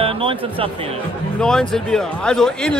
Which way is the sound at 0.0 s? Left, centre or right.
Centre.